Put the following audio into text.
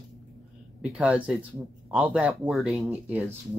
Because it's all that wording is